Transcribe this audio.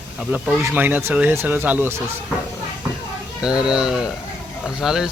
आपला पौष महिन्यात सगळं हे सगळं चालू असतं. तर चालेल.